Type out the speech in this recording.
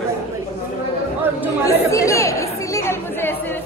और जो माला इसीलिए कल मुझे ऐसे।